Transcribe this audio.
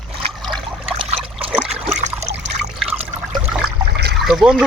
তো বন্ধু।